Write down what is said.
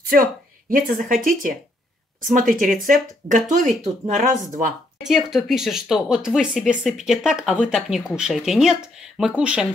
Все, если захотите, смотрите рецепт, готовить тут на раз-два. Те, кто пишет, что вот вы себе сыпете так, а вы так не кушаете. Нет, мы кушаем.